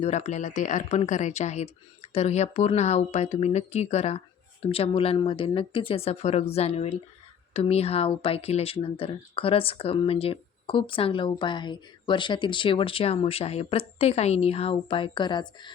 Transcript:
आपल्याला ते अर्पण करायचे आहेत. तर ह्या पूर्ण हा उपाय तुम्ही नक्की करा. तुमच्या मुलांमध्ये नक्कीच याचा फरक जाणवेल. तुम्ही हा उपाय केल्याच्या नंतर खरंच म्हणजे खूप चांगला उपाय आहे. वर्षातील शेवटची अमावस्या आहे. प्रत्येक आईने हा उपाय कराच.